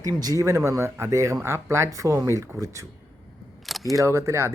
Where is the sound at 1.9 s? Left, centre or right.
Right.